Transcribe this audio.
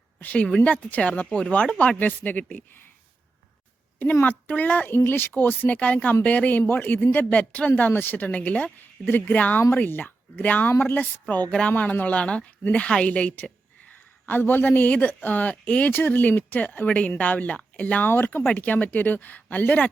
പക്ഷേ ഇവിടെ അകത്ത് ചേർന്നപ്പോൾ ഒരുപാട് പാർട്ട്നേഴ്സിനെ കിട്ടി. പിന്നെ മറ്റുള്ള ഇംഗ്ലീഷ് കോഴ്സിനേക്കാളും കമ്പയർ ചെയ്യുമ്പോൾ ഇതിന്റെ ബെറ്റർ എന്താണെന്ന് വെച്ചിട്ടുണ്ടെങ്കിൽ ഇതിൽ ഗ്രാമർ ഇല്ല. ഗ്രാമർലെസ് പ്രോഗ്രാമാണെന്നുള്ളതാണ് ഇതിന്റെ ഹൈലൈറ്റ്. അതുപോലെ തന്നെ ഏജ് ഒരു ലിമിറ്റ് ഇവിടെ ഉണ്ടാവില്ല. എല്ലാവർക്കും പഠിക്കാൻ പറ്റിയൊരു നല്ലൊരു.